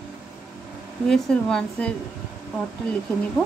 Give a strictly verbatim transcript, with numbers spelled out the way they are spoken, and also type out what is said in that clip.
Two S এর ওয়ান্সের ঘরটা লিখে নিব।